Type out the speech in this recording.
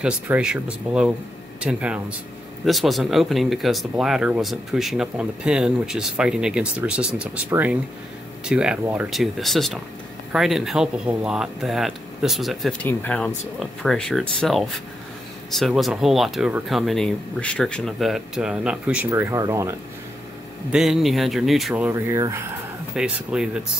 Because the pressure was below 10 pounds. This wasn't opening because the bladder wasn't pushing up on the pin, which is fighting against the resistance of a spring to add water to the system. Probably didn't help a whole lot that this was at 15 pounds of pressure itself, so it wasn't a whole lot to overcome any restriction of that, not pushing very hard on it. Then you had your neutral over here. Basically, that's